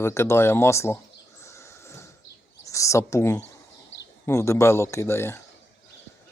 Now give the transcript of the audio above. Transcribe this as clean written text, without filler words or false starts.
Викидає масло в сапун. Ну, дебело кидає.